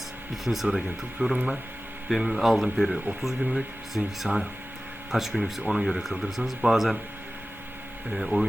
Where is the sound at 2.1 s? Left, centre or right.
Centre.